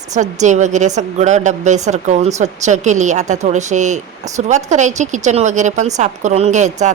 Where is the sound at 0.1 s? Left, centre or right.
Right.